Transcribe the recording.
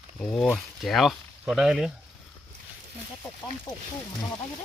โอ้แจ๋ว ก็ได้เลย มันก็ตกป้อมตกสูงมันก็ได้อยู่.